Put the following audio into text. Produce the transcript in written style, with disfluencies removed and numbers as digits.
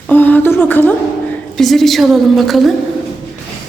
Aa, dur bakalım. Bir zili çalalım bakalım.